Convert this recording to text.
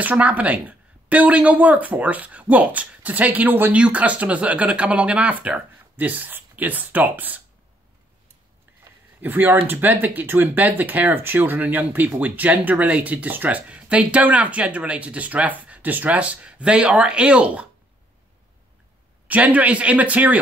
From happening? Building a workforce? What? To take in all the new customers that are going to come along and after? This it stops. If we are to embed the care of children and young people with gender-related distress. They don't have gender-related distress. They are ill. Gender is immaterial.